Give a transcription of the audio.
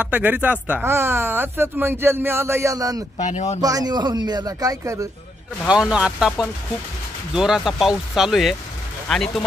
आता घरीच असता. हा, असंच मग जन्मी आला याला न पाणी वाहून. पाणी वाहून मेला, काय कर. तर भावांनो, आता पण खूप जोराचा पाऊस चालू आहे आणि तुम्हाला.